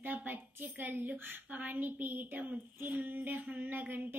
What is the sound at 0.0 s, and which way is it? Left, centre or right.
Speech, right.